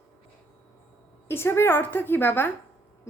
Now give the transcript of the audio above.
এসবের অর্থ কি বাবা?